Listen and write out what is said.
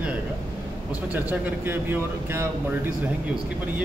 जाएगा, उसमें चर्चा करके अभी और क्या मॉडलिटीज़ रहेंगी उसकी, पर ये।